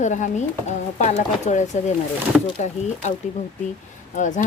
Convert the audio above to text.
तर हा मी पालापाचोळ्याचा देणार आहे, जो काही अवतीभोवती.